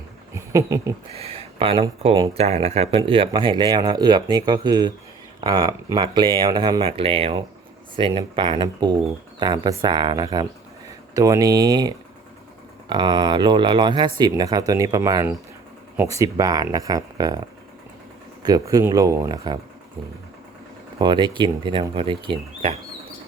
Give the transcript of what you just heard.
ปลาน้ำโขงจ้านะครับ เพิ่นเอือบมาให้แล้วนะเอือบนี่ก็คือ หมักแล้วนะครับหมักแล้วใส่น้ำปลาน้ำปูตามภาษานะครับ ตัวนี้ โลละ150นะครับ ตัวนี้ประมาณ 60 บาทนะครับก็ เกือบครึ่งโลนะครับ พอได้กินพี่น้องพอได้กินจ้ะ